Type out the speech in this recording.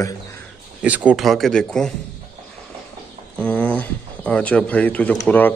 इसको उठा के देखूं। आजा भाई, तुझे खुराक।